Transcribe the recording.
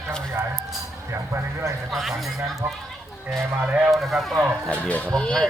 ก็ขยายเสียงไปเรื่อยๆนะครับหลังจากนั้นพอแกมาแล้วนะครับก็ ถ่ายวิดีโอครับ ผมให้